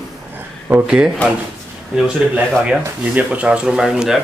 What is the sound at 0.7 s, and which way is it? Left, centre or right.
Speech, right.